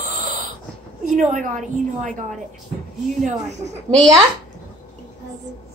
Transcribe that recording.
You know I got it. You know I got it. You know I got it. Mia? Because it's